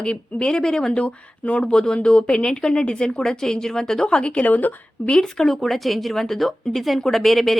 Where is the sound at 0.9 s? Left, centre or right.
Left.